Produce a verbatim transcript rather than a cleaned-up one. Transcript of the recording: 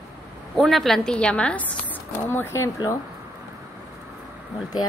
Una plantilla más, como ejemplo. Voltea.